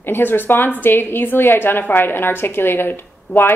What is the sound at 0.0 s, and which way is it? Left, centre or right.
A woman's voice, left.